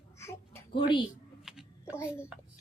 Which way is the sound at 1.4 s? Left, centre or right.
Centre.